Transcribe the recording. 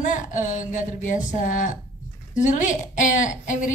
Nggak terbiasa. Jujur li, Emiri.